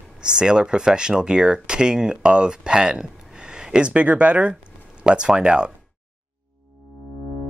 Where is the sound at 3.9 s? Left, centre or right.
Right.